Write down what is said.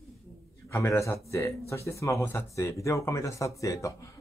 カメラ撮影、そしてスマホ撮影、ビデオカメラ撮影と。